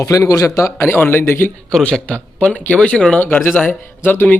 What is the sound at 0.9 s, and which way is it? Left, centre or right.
Speech, left.